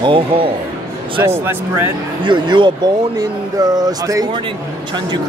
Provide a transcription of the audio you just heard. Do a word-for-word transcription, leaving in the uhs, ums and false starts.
어허. So Less less bread. you you were born in the state? I was born in Jeonju.